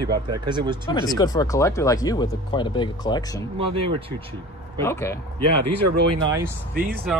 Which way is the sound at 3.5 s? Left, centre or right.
Centre.